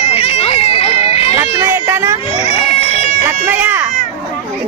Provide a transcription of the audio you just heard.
Lakshmaiah ఎట్టాను? Lakshmaiah.